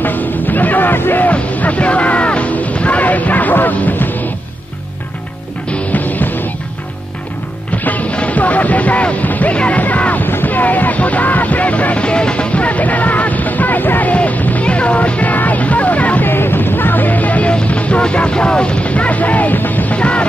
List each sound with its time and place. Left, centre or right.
0.0 s music: left
5.7 s music: left
7.8 s music: left
10.2 s a sound: left
16.3 s music: left
20.0 s music: left